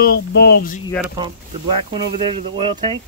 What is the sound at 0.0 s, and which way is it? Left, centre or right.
Speech, left.